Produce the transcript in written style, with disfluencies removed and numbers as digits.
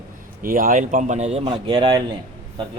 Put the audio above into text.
ఈ oil pump అనేది మన గేర్ ఆయిల్ని.